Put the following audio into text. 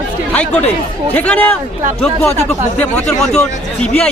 হাইকোর্টে, সেখানে যোগ্য অযোগ্য খুঁজতে বছর বছর সিবিআই।